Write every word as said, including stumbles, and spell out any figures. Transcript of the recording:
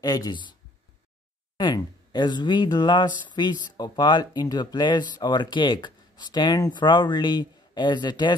Edges. And as we the last piece fall into place, our cake stand proudly as a.